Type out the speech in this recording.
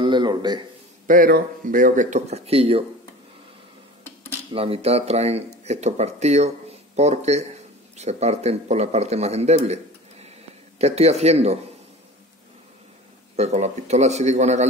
Los LED. Pero veo que estos casquillos, la mitad traen estos partidos porque se parten por la parte más endeble. ¿Qué estoy haciendo? Pues con la pistola de silicona.